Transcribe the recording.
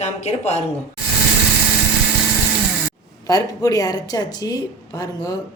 காமிக்கிற பாருங்க. பருப்பு பொடி அரைச்சாச்சு பாருங்க.